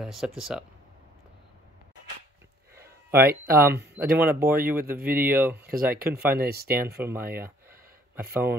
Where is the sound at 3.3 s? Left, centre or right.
Right.